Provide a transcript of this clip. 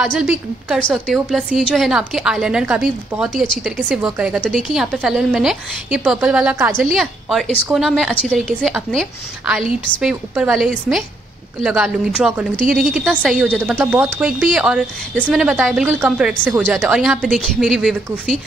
काजल भी कर सकते हो, प्लस ये जो है ना आपके आईलाइनर का भी बहुत ही अच्छी तरीके से वर्क करेगा। तो देखिए यहाँ पे पहले मैंने ये पर्पल वाला काजल लिया और इसको ना मैं अच्छी तरीके से अपने आईलिड्स पे ऊपर वाले इसमें लगा लूँगी, ड्रॉ कर लूँगी। तो ये देखिए कितना सही हो जाता है, मतलब बहुत क्विक भी है और जैसे मैंने बताया बिल्कुल कम प्रोडक्ट से हो जाता है। और यहाँ पे देखिए मेरी बेवकूफ़ी।